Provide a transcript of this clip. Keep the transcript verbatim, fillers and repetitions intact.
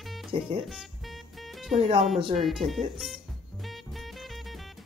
Tickets, twenty dollar Missouri tickets.